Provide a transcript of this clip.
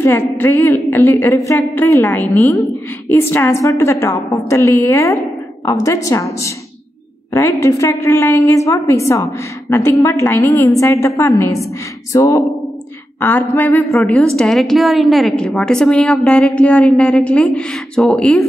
Refractory lining is transferred to the top of the layer of the charge, right? Refractory lining is what we saw, nothing but lining inside the furnace. So arc may be produced directly or indirectly. What is the meaning of directly or indirectly? So if